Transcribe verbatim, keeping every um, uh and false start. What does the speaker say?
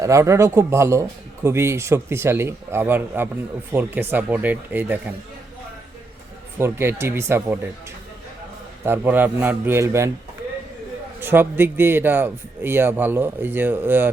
রাউটারও খুব ভালো, খুবই শক্তিশালী। আবার আপনার ফোর কে সাপোর্টেড, এই দেখেন, ফোর কে টিভি সাপোর্টেড। তারপরে আপনার ডুয়েল ব্যান্ড, সব দিক দিয়ে এটা ইয়া ভালো। এই যে।